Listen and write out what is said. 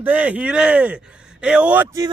دے ہیرے، ایہہ اوہ چیز۔